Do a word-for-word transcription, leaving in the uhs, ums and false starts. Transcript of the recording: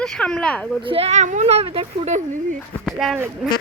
সামলা। সে এমন ভাবে তার ফুটে দিছি। লাগবে।